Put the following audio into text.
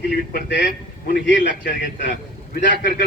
पडते. म्हणून हे लक्षात घ्यायचं. विदा.